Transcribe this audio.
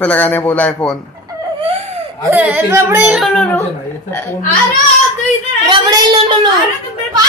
पे लगाने बोला है फोन। रबड़ी लुलुलु। रबड़ी लुलुलु।